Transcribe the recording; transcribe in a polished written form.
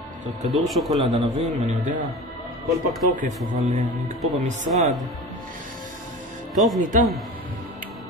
כדור שוקולד, ענבים, אני יודע. הכל פג תוקף, אבל אני פה במשרד. טוב, ניתן.